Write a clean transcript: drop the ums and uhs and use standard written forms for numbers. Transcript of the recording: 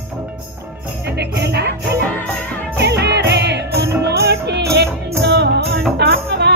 खेला, खेला, खेला रे, ओन मोटी एंदो ओन्टा।